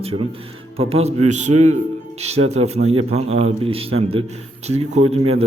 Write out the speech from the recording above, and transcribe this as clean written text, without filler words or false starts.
Papaz büyüsü kişiler tarafından yapılan ağır bir işlemdir. Çizgi koyduğum yerde.